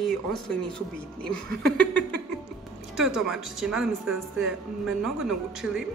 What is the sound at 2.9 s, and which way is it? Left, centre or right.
Speech, centre.